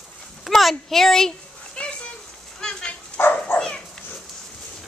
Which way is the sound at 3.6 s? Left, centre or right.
Centre.